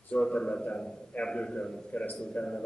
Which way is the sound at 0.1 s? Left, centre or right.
Centre.